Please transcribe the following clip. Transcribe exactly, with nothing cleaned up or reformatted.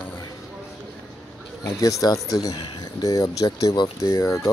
I guess that's the, the objective of the uh, government.